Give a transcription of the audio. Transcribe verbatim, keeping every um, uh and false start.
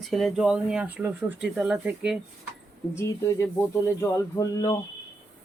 ছেলে জল নিয়ে আসলো ষষ্ঠীতলা থেকে, জিত ওই যে বোতলে জল ভরলো।